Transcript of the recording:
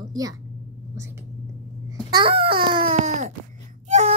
Yeah. One second. Ah!